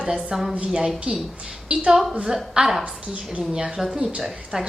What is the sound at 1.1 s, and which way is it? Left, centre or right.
Speech, right.